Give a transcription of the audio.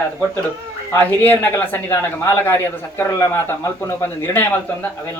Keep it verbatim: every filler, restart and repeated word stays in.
ಅದು ಕೊಟ್ಟಡು ಆ ಹಿರಿಯರ್ನಗಲ ಸನ್ನಿಧಾನಗ ಮಾಲಕಾರ್ಯದ ಸತ್ಕರಲ್ಲ ಮಾತ ಮಲ್ಪುನು ಬಂದು ನಿರ್ಣಯ ಮಲ್ತೊಂದ ಅವೆಲ್ಲ.